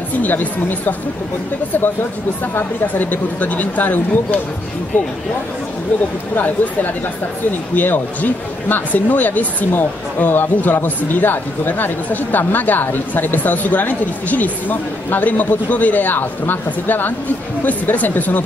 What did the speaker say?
Sindaco avessimo messo a frutto un po' tutte queste cose, oggi questa fabbrica sarebbe potuta diventare un luogo di incontro, un luogo culturale. Questa è la devastazione in cui è oggi, ma se noi avessimo avuto la possibilità di governare questa città, magari sarebbe stato sicuramente difficilissimo, ma avremmo potuto avere altro. Marta, se vai avanti, questi per esempio sono